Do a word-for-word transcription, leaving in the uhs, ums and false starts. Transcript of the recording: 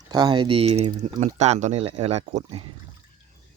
ถ้าให้ดีนี่มันต้านตัวนี้แหละเวลาขุดนี่